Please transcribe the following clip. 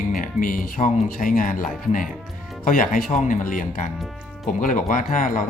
เนี่ยมีช่องใช้งานหลายแผนก เขาอยากให้ช่องเนี่ยมันเรียงกัน ผมก็เลยบอกว่าถ้าเรา